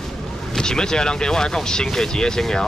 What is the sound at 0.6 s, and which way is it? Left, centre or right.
Speech, centre.